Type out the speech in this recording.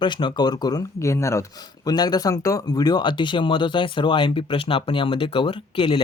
प्रश्न कव्हर करून घेणार आहोत. पुन्हा एकदा सांगतो, व्हिडिओ अतिशय महत्त्वाचा आहे. सर्व IMP प्रश्न आपण यामध्ये कव्हर केलेले.